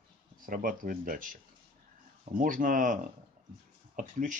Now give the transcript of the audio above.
Срабатывает датчик. Можно отключить.